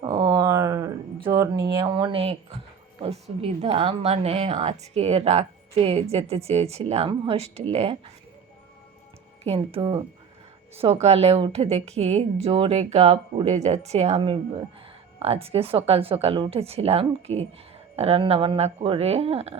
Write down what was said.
ওর জ্বর নিয়ে অনেক অসুবিধা, মানে আজকে রাখতে যেতে চেয়েছিলাম হোস্টেলে, কিন্তু সকালে উঠে দেখি জোরে গা পুড়ে যাচ্ছে। আমি আজকে সকাল সকাল উঠেছিলাম কি রান্না বান্না করে।